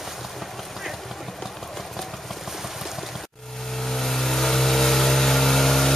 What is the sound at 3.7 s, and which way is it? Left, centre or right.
Vehicle, centre.